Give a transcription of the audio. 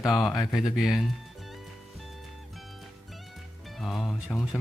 到 iPad 这边，好，下。